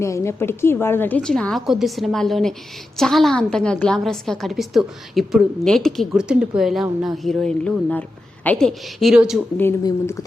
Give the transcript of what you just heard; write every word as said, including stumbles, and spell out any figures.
అయినప్పటికీ వాళ్ళు నటించిన ఆ కొద్ది సినిమాల్లోనే చాలా అందంగా, గ్లామరస్గా కనిపిస్తూ ఇప్పుడు నేటికి గుర్తుండిపోయేలా ఉన్న హీరోయిన్లు ఉన్నారు. అయితే ఈరోజు నేను మీ ముందుకు.